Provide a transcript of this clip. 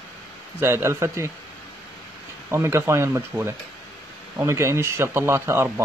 زائد alpha t. Omega final مجهولة، omega initial طلعتها 4.